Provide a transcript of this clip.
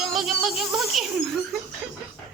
Bakayım, bakayım, bakayım.